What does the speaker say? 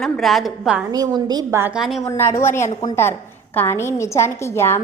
రాదు. బాగానే ఉంది, బాగానే ఉన్నాడు అని అనుకుంటారు. కానీ నిజానికి.